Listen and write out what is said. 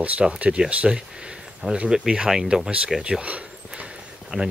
Started yesterday. I'm a little bit behind on my schedule and I